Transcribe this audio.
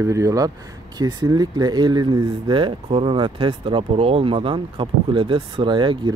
Çeviriyorlar. Kesinlikle elinizde korona test raporu olmadan Kapıkule'de sıraya girmeyin.